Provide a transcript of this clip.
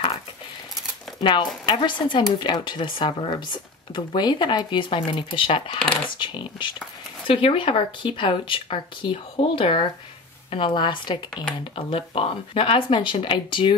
Pack. Now, ever since I moved out to the suburbs, the way that I've used my mini pochette has changed. So here we have our key pouch, our key holder, an elastic, and a lip balm. Now, as mentioned, I do